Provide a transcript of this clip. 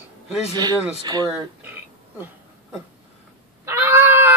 At least it didn't squirt.